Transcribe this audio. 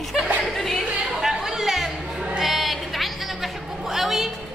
هقول جدعان أنا بحبكم قوي.